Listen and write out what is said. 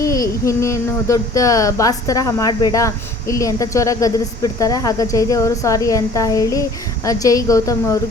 ಇನ್ನೇನು ದೊಡ್ಡ ಬಾಸ್ ತರಹ ಮಾಡಬೇಡ ಇಲ್ಲಿ ಅಂತ ಜೋರಾಗಿ ಗದರಿಸ್ಬಿಡ್ತಾರೆ. ಆಗ ಜಯದೇವ್ ಅವರು ಸಾರಿ ಅಂತ ಹೇಳಿ ಜೈ ಗೌತಮ್ ಅವರು.